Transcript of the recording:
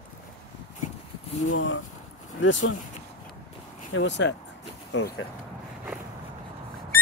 You want this one? Hey, what's that? Oh, okay.